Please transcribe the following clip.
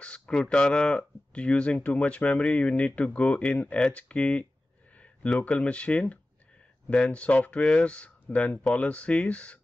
Cortana using too much memory, you need to go in HKey local machine, then softwares, then policies.